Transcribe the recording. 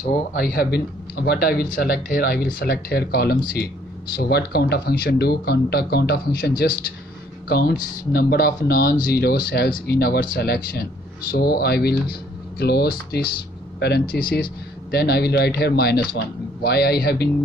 So I have been, what I will select here, I will select here column C. So what COUNTA function do? COUNTA function just counts number of non-zero cells in our selection. So I will close this parenthesis, then I will write here -1. Why I have been